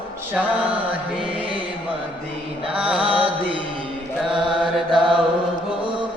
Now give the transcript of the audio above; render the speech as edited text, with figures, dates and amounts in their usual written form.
শাহে Medina, দিদার দাও গো।